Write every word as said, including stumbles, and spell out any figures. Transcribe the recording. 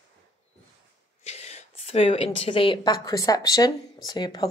Through into the back reception, so you pull